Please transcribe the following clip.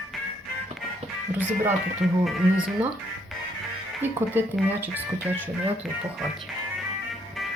Розібрати того лизуна і котити м'ячик з котячою м'ятою по хаті.